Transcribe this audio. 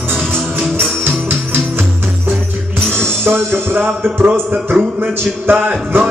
В этих книгах столько правды, просто трудно читать, но